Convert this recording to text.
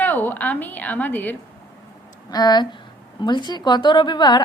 আমি আমাদের বলছি গত রবিবার।